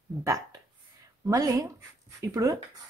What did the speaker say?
Bat. మళ్ళీ ఇప్పుడు.